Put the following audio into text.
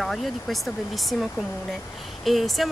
Di questo bellissimo comune e siamo